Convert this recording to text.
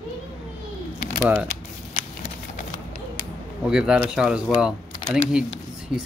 But we'll give that a shot as well. I think he